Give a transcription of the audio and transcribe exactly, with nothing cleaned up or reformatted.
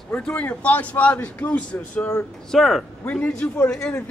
We're doing a Fox five exclusive, sir. Sir. We need you for the interview.